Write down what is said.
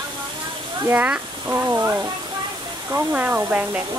Dạ. Ồ, có hoa màu vàng đẹp quá.